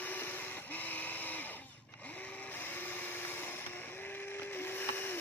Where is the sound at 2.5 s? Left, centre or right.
Left.